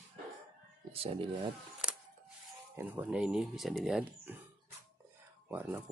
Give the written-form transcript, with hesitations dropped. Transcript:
Bisa dilihat handphonenya ini, bisa dilihat warna.